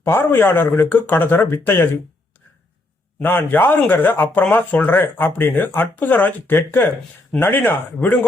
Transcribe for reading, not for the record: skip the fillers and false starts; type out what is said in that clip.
பார்வையாளர்களுக்கு கடத்துற வித்தை அது. நான் யாருங்கிறத அப்புறமா சொல்றேன் அப்படின்னு அற்புதராஜ் கேட்க, நளினா விடுங்க.